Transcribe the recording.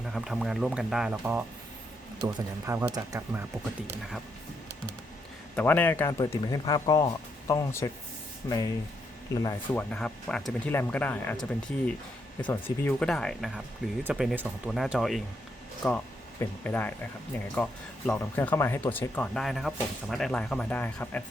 นะครับทำงานร่วมกันได้ แล้วก็ ตัวสัญญาณภาพก็จะกลับมาปกตินะครับ แต่ว่าในอาการเปิดติดไม่ขึ้นภาพก็ต้องเช็คในหลาย ๆ ส่วนนะครับ อาจจะเป็นที่แรมก็ได้ อาจจะเป็นที่ในส่วน CPU ก็ได้นะครับ หรือจะเป็นในส่วนของตัวหน้าจอเอง ก็เป็นไปได้นะครับยังไงก็ลองนำเครื่องเข้ามาให้ตรวจเช็คก่อนได้นะครับ ผมสามารถ add ไลน์เข้ามาได้ครับ